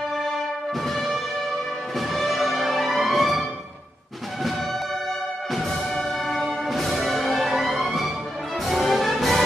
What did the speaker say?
(no speech)